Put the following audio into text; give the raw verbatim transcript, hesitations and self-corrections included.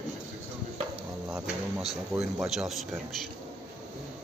Vallahi böyle olmazsa koyunun bacağı süpermiş.